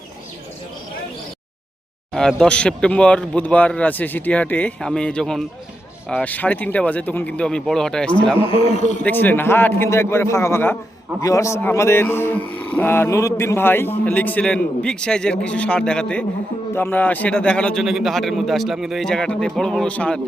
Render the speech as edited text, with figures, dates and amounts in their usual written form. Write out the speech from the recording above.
10 September বুধবার Rajshahi city হাটে আমি যখন 3:30 বাজে তখন কিন্তু আমি বড় হাটে এসেছিলাম। দেখছিলেন হাট কিন্তু একবারে ফাঁকা ফাঁকা। ভিউয়ার্স, আমাদের নুরুদ্দিন ভাই লিখছিলেন বিগ সাইজের কিছু সার দেখাতে, তো আমরা সেটা দেখানোর জন্য কিন্তু হাটের মধ্যে আসলাম। কিন্তু এই জায়গাটাতে বড় বড় সার।